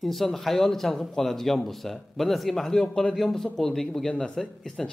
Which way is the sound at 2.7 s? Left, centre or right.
Centre.